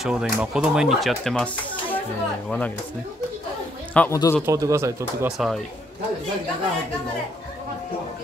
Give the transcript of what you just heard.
ちょうど今子供縁日やってます。輪投げですね。あ、もうどうぞ通ってください、通ってください。